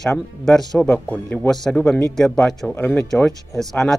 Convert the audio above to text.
በእርሶ በኩል ሊወሰዱ በሚገባቸው እርምጃዎች ህጻናት።